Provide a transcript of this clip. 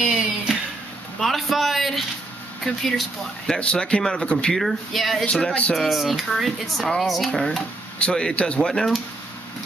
A modified computer supply. So that came out of a computer? Yeah, it's so that's DC current instead of AC. Okay. So it does what now?